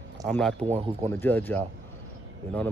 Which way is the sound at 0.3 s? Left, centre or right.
Centre.